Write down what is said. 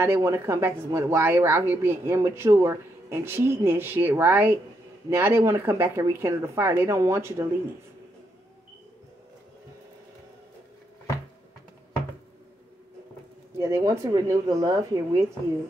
They want to come back. While they were out here being immature and cheating and shit, right? Now they want to come back and rekindle the fire. They don't want you to leave. Yeah, they want to renew the love here with you.